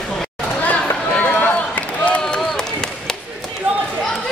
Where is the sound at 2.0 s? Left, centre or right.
Left.